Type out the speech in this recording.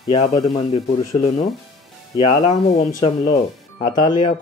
50 మంది పురుషులను, యాలాము వంశంలో అతాల్యా